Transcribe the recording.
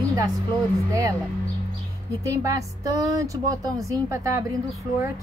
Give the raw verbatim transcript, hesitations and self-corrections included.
Lindas as flores dela. E tem bastante botãozinho para tá abrindo flor aqui.